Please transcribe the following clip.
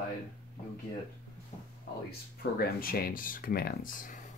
You'll get all these program change commands.